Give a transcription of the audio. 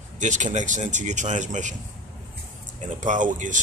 This connects into your transmission, and the power gets